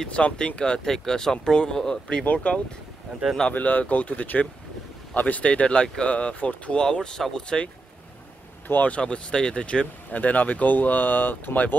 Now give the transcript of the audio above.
Eat something, take some pre-workout, and then I will go to the gym. I will stay there like for 2 hours, I would say. 2 hours I would stay at the gym, and then I will go to my work.